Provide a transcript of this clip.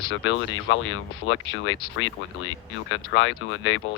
Accessibility volume fluctuates frequently. You can try to enable